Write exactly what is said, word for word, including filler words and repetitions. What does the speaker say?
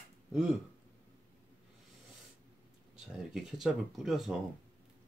으. 자, 이렇게 케첩을 뿌려서.